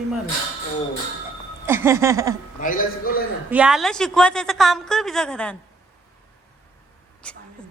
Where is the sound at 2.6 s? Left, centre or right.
Left.